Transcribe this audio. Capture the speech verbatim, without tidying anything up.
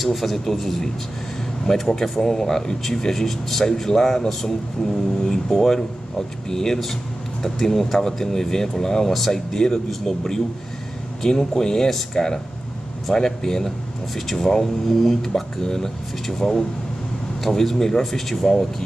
Se eu vou fazer todos os vídeos. Mas de qualquer forma, vamos lá. Eu tive, a gente saiu de lá, nós fomos pro Empório, Alto de Pinheiros. Tá tendo, tava tendo um evento lá, uma saideira do Snowbril. Quem não conhece, cara, vale a pena. É um festival muito bacana, festival, talvez o melhor festival aqui.